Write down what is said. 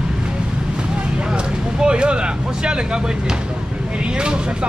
有过以后啦，我写两个买一个，下年我。